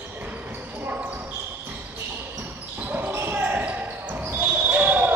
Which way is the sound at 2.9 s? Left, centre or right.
Right.